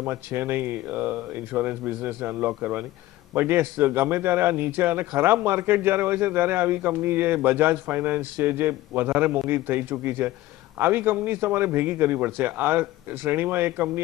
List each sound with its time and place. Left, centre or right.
0.0 s speech: right